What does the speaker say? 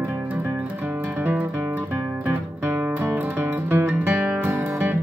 (no speech)